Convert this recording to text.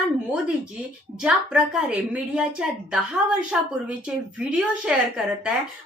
मोदीजी ज्या प्रकारे मीडियाच्या 10 वर्षापूर्वीचे व्हिडिओ शेअर करत आहे.